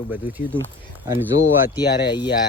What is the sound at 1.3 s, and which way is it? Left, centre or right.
Speech, left.